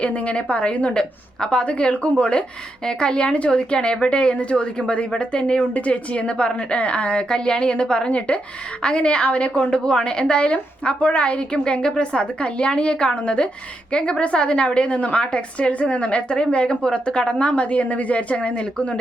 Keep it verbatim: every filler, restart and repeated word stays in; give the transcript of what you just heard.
എന്നിങ്ങനെ പറയുന്നുണ്ട്. അപ്പോൾ അത് കേൾക്കുമ്പോൾ കല്യാണി ചോദിക്കുകയാണ്, എവിടെ എന്ന് ചോദിക്കുമ്പോൾ ഇവിടെ തന്നെയുണ്ട് ചേച്ചി എന്ന് പറഞ്ഞിട്ട്, കല്യാണി എന്ന് പറഞ്ഞിട്ട് അങ്ങനെ അവനെ കൊണ്ടുപോവാണ്. എന്തായാലും അപ്പോഴായിരിക്കും ഗംഗപ്രസാദ് കല്യാണിയെ കാണുന്നത്. ഗംഗപ്രസാദിന് അവിടെ നിന്നും ആ ടെക്സ്റ്റൈൽസിൽ നിന്നും എത്രയും വേഗം പുറത്ത് കടന്നാൽ മതി എന്ന് വിചാരിച്ച് അങ്ങനെ നിൽക്കുന്നുണ്ട്.